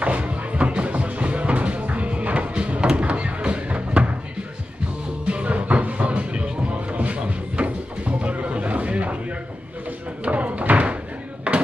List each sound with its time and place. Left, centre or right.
0.0 s music: right
5.2 s music: right
10.2 s a sound: right